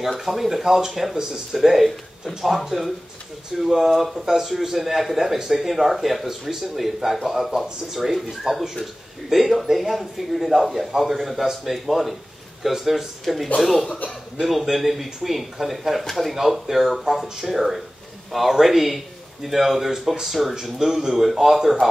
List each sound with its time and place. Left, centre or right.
0.2 s a man's voice: centre
13.8 s speech: left
14.4 s a man's voice: centre
16.3 s a man's voice: centre